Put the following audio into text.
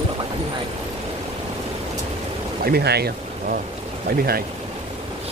Là khoảng 72. 72 nha. 72.